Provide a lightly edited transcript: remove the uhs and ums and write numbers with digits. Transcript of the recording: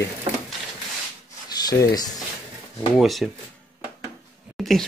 6, 8.